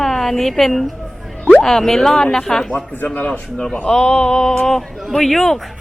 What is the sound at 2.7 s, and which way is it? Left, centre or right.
Speech, left.